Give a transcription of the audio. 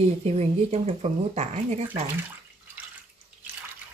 Thì Huyền ghi trong phần mô tả nha các bạn.